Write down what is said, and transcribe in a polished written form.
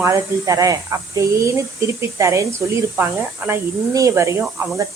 மாதத்தில் தரேன் அப்படின்னு திருப்பி தரேன்னு சொல்லியிருப்பாங்க. ஆனால் இன்னைய வரையும் அவங்க.